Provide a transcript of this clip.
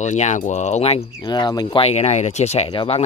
Nhà của ông anh, mình quay cái này là chia sẻ cho bác.